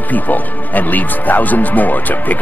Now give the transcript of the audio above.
People and leaves thousands more to pick.